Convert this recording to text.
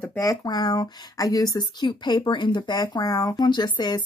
The background, I use this cute paper in the background. One just says